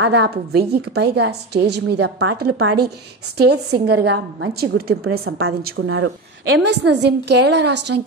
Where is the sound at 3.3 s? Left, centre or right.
Right.